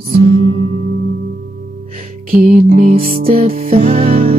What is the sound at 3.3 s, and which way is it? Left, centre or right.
Music, right.